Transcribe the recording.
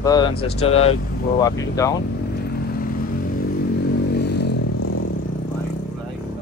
Brother and sister are walking down.